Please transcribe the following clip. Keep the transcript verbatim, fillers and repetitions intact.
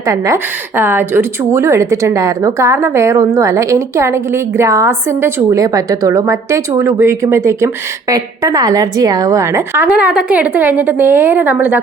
തന്നെ ഒരു ചൂലും എടുത്തിട്ടുണ്ടായിരുന്നു. കാരണം വേറൊന്നുമല്ല, എനിക്കാണെങ്കിൽ ഈ ഗ്രാസിന്റെ ചൂലേ പറ്റത്തുള്ളൂ. മറ്റേ ചൂല് ഉപയോഗിക്കുമ്പോഴത്തേക്കും പെട്ടെന്ന് അലർജി ആവുകയാണ്. അങ്ങനെ അതൊക്കെ എടുത്തു കഴിഞ്ഞിട്ട് നേരെ നമ്മളിതാ.